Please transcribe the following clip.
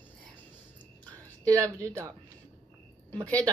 They never do that. Okay.